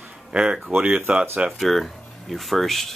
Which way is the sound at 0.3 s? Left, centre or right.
Right.